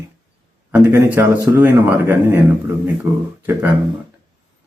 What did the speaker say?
అందుకని చాలా సులువైన మార్గాన్ని నేను ఇప్పుడు మీకు చెప్పాను అన్నమాట.